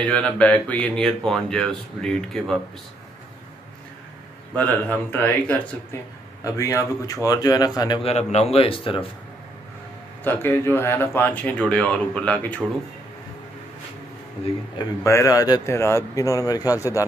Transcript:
जो है ना बैक पे ये नियर पहुंच जाए उस ब्रीड के वापस। बहरहाल हम ट्राई कर सकते हैं। अभी यहाँ पे कुछ और जो है ना खाने वगैरह बनाऊंगा इस तरफ, ताकि जो है ना 5-6 जोड़े और ऊपर ला के छोड़ूं। देखिए अभी बाहर आ जाते हैं, रात भी इन्होंने मेरे ख्याल से दाना।